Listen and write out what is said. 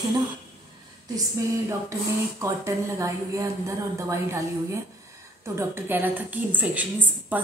है ना, तो इसमें डॉक्टर ने कॉटन लगाई हुई है अंदर और दवाई डाली हुई है। तो डॉक्टर कह रहा था कि इन्फेक्शन is.